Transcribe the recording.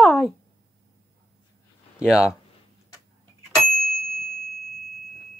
Bye. Yeah.